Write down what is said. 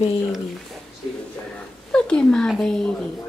Baby. Look at my baby.